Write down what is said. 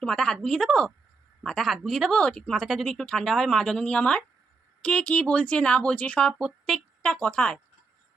একটু মাথায় হাত বুলিয়ে দেবো, মাথায় হাত বুলিয়ে দেবো, মাথাটা যদি একটু ঠান্ডা হয়। মা জননী আমার, কে কি বলছে না বলছে সব প্রত্যেকটা কথায়।